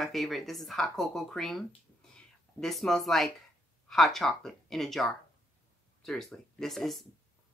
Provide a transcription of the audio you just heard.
My favorite. This is hot cocoa cream. This smells like hot chocolate in a jar. Seriously, this is